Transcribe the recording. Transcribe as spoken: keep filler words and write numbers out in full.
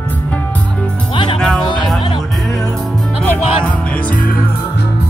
Now that you're near, good time is here.